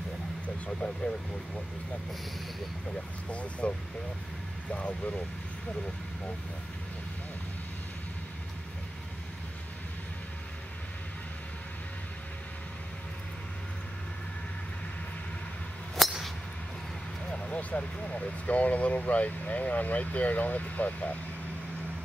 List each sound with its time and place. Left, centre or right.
3.3 s speech: left
4.7 s speech: left
16.0 s a sound: centre
17.3 s speech: left